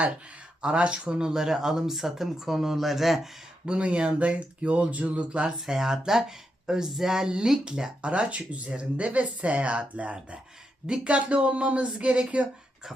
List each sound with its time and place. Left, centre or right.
0.6 s speech: right; by 3.3 s centre
3.7 s speech: right
5.5 s speech: centre; by 12.5 s right